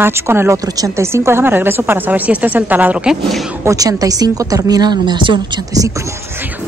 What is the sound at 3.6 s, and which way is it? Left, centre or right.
A woman's voice, centre.